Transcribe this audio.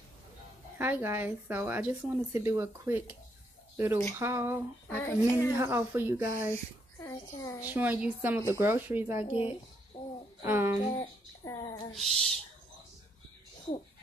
Hi guys, so I just wanted to do a quick little haul, like a mini haul for you guys, showing you some of the groceries I get. Shh.